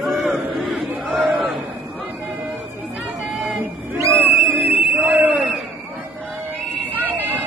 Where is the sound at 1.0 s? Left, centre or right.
Centre.